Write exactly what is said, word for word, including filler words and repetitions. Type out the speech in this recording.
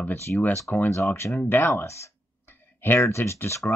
Of its U S coins auction in Dallas. Heritage described